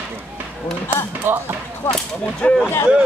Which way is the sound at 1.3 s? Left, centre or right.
Right.